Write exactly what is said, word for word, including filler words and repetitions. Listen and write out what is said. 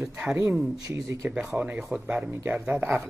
ترین چیزی که به خانه خود برمی‌گردد عقل.